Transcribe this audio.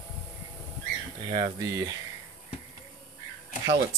I have the pellet